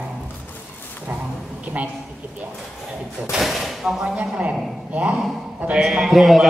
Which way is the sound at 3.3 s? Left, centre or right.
Centre.